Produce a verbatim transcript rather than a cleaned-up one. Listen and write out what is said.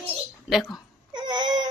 দেখো।